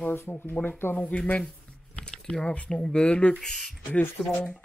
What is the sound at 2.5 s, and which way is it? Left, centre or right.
Speech, left.